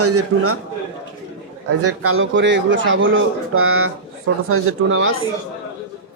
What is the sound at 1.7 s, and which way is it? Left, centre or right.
A man's voice, right.